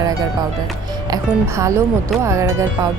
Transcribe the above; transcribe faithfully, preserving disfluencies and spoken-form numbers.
Agar powder. এখন ভালো মতো agar agar powder.